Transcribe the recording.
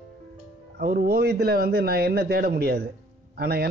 அவர் ஓவியத்தில் வந்து நான் என்ன தேட முடியாது, ஆனால்.